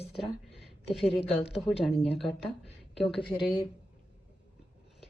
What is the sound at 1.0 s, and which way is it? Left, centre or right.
Speech, left.